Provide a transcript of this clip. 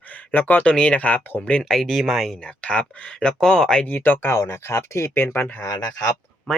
แล้วก็ตัวนี้นะครับผมเล่น ID ใหม่นะครับ แล้วก็ ID ตัวเก่านะครับที่เป็นปัญหานะครับไม่